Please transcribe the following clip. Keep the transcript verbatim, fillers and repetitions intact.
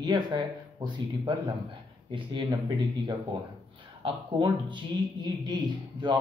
F है वो C D पर लंब है, इसलिए नब्बे डिग्री का कोण है। अब कोण जी ई डी जो।